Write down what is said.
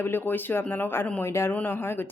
বুলি কৈছোঁ আপোনালোক, আৰু ময়দাৰো নহয়।